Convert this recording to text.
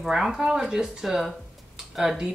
Brown color just to deepen.